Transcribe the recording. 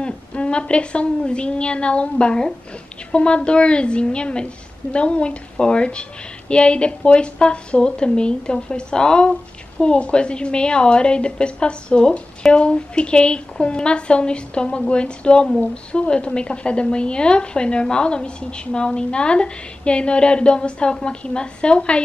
uma pressãozinha na lombar, tipo uma dorzinha, mas não muito forte. E aí depois passou também, então foi só, tipo, coisa de meia hora e depois passou. Eu fiquei com uma ação no estômago antes do almoço. Eu tomei café da manhã, foi normal, não me senti mal nem nada. E aí no horário do almoço tava com uma queimação. Aí